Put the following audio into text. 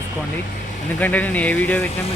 చేసుకోండి. ఎందుకంటే నేను ఏ వీడియో పెట్టినా.